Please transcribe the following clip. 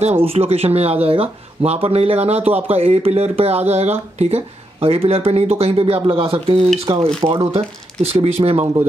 हैं उस लोकेशन में आ जाएगा। वहाँ पर नहीं लगाना तो आपका ए पिलर पे आ जाएगा, ठीक है। ए पिलर पे नहीं तो कहीं पे भी आप लगा सकते हैं। इसका पॉड होता है, इसके बीच में माउंट हो जाएगा।